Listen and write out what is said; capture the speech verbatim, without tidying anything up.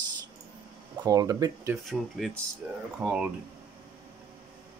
Called a bit differently. It's uh, called.